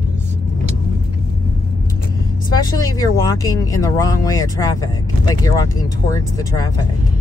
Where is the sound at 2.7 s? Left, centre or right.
Centre.